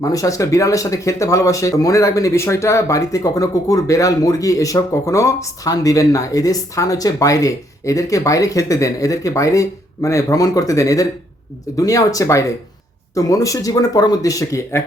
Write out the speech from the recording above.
মানুষ আজকাল বিড়ালের সাথে খেলতে ভালোবাসে। তো মনে রাখবেন এই বিষয়টা, বাড়িতে কখনো কুকুর, বেড়াল, মুরগি এসব কখনো স্থান দিবেন না। এদের স্থান হচ্ছে বাইরে, এদেরকে বাইরে খেলতে দেন, এদেরকে বাইরে মানে ভ্রমণ করতে দেন, এদের দুনিয়া হচ্ছে বাইরে। তো মনুষ্য জীবনের পরম উদ্দেশ্য কি? এক।